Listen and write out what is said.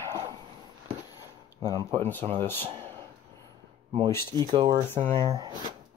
Then I'm putting some of this moist Eco Earth in there.